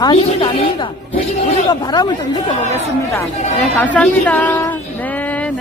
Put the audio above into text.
아닙니다, 아닙니다. 우리가 바람을 좀 일으켜 보겠습니다. 네, 감사합니다. 네.